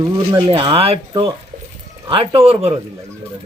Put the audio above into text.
ಊರಿನಲ್ಲಿ ಆಟೋವರು ಬರೋದಿಲ್ಲ ಈ ಊರಲ್ಲಿ.